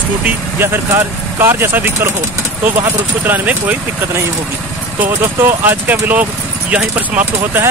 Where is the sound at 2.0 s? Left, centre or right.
Right.